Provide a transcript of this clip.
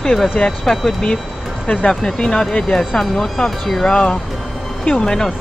Flavors you expect with beef is definitely not it. There's some notes of jeera, cumin or